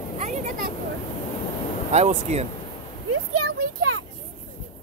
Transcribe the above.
I do the back door. I will ski in. You ski, we catch.